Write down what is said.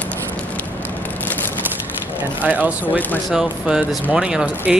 And I also weighed myself this morning and I was